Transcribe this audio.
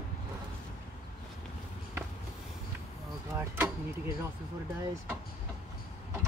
Oh god, we need to get it off before it dies.